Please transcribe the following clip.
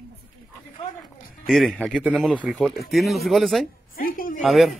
Mire, aquí tenemos los frijoles. ¿Tienen los frijoles ahí? Sí. A ver.